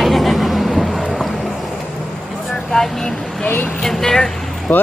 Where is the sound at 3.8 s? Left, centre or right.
Centre.